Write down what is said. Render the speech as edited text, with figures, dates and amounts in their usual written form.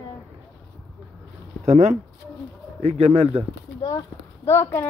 تمام. إيه الجمال ده؟ ده كان.